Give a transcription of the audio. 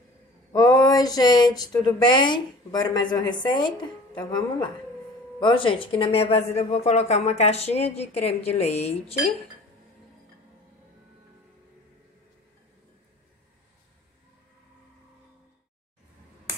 Oi, gente, tudo bem? Bora mais uma receita? Então vamos lá. Bom, gente, aqui na minha vasilha eu vou colocar uma caixinha de creme de leite.